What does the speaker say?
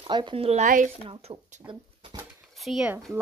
Open the leis and I'll talk to them. So yeah.